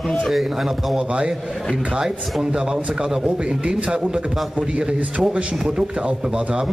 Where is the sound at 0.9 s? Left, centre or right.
Right.